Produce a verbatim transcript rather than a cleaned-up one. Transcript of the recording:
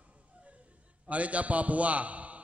Ada Papua.